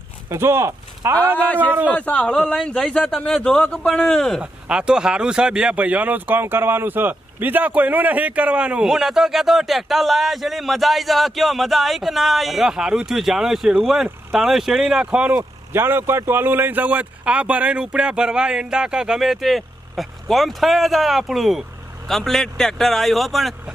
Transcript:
જો આ સાહળો લઈને જઈશ તમે જો કે પણ. આ તો સારું છે, બે ભાઈઓનું જ કામ કરવાનું છે, બીજા કોઈનું નહીં કરવાનું. હું નતો કેતો ટ્રેક્ટર લાયા છે, મજા આવી જશે. કયો મજા આવી કે ના આવી? અરે સારું થયું, જાણે શેડવું હોય ને તાણે શેડી નાખવાનું. જાણે કોઈ ટોલું લઈને જવું હોય આ ભરાઈને ઉપડ્યા ભરવા એંડા કા ગમે તે કોમ થઈ જાય આપણું. કમ્પ્લીટ ટ્રેક્ટર આવ્યું હો પણ.